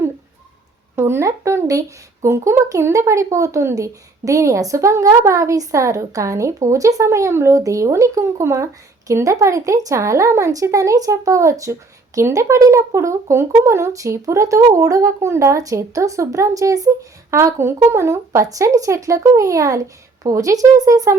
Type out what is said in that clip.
ఉన్నట్టుండి కుంకుమ కింద పడిపోతుంది. దీని అశుభంగా భావిస్తారు. కానీ పూజ సమయంలో దేవుని కుంకుమ కింద పడితే చాలా మంచిదనే చెప్పవచ్చు. కింద పడినప్పుడు కుంకుమను చీపురతో ఊడవకుండా చేత్తో శుభ్రం చేసి ఆ కుంకుమను పచ్చని చెట్లకు వేయాలి. పూజ చేసే